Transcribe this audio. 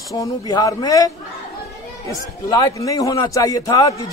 सोनू बिहार में इस लायक नहीं होना चाहिए था कि।